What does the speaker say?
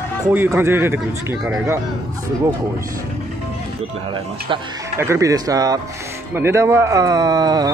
こういう感じで出てくるチキンカレーがすごく美味しい。ということで払いました。ヤクルピーでした。まあ、値段は、